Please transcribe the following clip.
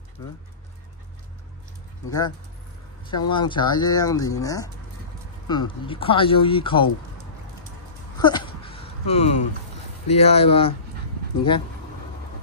嗯，你看，像旺财这样子呢，一块就一口，厉害吧？你看。